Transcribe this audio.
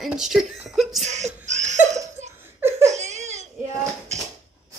And strips. Yeah.